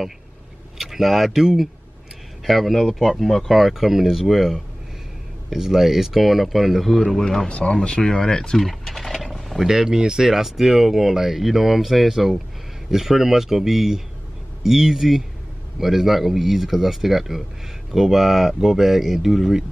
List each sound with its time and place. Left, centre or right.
0.7 s speech: centre
7.5 s speech: left; by 19.6 s centre